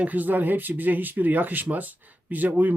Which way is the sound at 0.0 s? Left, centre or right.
Right.